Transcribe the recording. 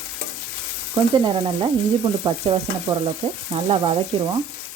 கொஞ்சம் நேரம் நல்லா இஞ்சி பூண்டு பச்சை வாசனை போகிற அளவுக்கு நல்லா வதக்கிடுவோம்.